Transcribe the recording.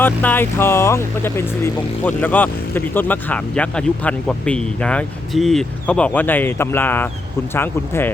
อดใต้ท้องก็จะเป็นสิริมงคล แล้วก็จะมีต้นมะขามยักษ์อายุ1,000 กว่าปีนะที่เขาบอกว่าในตำราขุนช้างขุนแผ